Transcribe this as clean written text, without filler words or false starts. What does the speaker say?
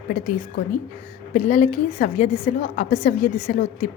తీసుకొని పిల్లలకి సవ్య దిశలో అపసవ్య దిశలో తిప్పి.